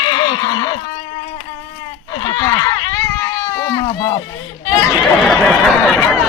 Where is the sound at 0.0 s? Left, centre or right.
Centre.